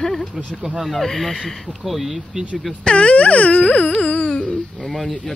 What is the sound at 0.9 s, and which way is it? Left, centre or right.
Speech, centre.